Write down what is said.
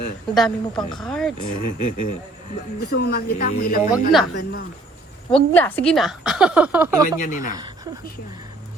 Ang dami mo pang cards. Gusto mo makita kung ilan pa yung Oh, wag na. kalaban mo. Wag na, sige na. Ilan yan, Nina? Siya.